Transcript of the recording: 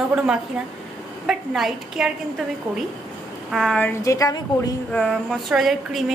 কোনো মাখি না, but night care কিন্তু আমি করি। আর যেটা আমি করি ময়শ্চারাইজার ক্রিমে।